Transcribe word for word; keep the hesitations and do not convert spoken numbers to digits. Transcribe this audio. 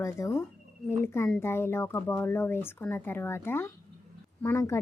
Milk అంతా ఇలా ఒక బౌల్లో వేసుకున్న తర్వాత మనం.